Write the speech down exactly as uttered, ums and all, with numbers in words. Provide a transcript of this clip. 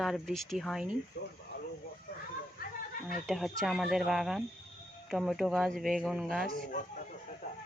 আর বৃষ্টি হয়নি। আর এটা হচ্ছে আমাদের বাগান, টমেটো গাছ, বেগুন গাছ।